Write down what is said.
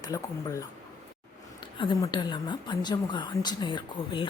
கும்பிடலாம். அது மட்டும் இல்லாமல் பஞ்சமுக ஆஞ்சநேயர் கோவில்.